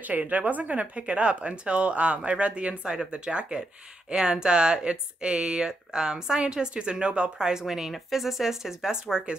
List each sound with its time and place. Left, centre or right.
0.0 s speech: right; by 9.4 s centre